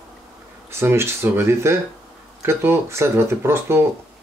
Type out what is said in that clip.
Сами ще се убедите, като следвате просто.